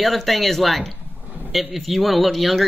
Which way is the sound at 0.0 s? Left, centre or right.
Centre.